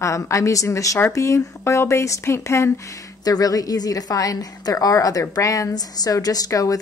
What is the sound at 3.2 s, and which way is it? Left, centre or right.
A woman's voice, left.